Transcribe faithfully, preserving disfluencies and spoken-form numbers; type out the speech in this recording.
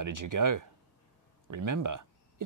Did you go? Remember,